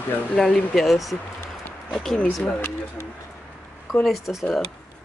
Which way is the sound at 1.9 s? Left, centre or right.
Centre.